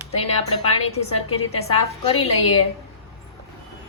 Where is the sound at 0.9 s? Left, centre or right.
Centre.